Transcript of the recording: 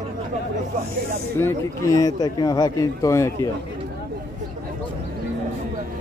5.500 aqui, uma vaquinha de Tonho aqui, ó.